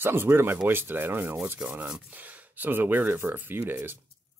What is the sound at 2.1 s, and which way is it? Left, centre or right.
Speech, right.